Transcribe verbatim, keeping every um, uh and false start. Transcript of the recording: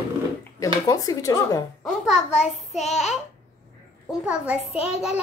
Eu não consigo te ajudar. Um, um pra você, um pra você, galera.